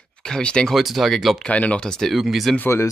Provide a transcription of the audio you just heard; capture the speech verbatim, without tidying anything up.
Ich denke, heutzutage glaubt keiner noch, dass der irgendwie sinnvoll ist.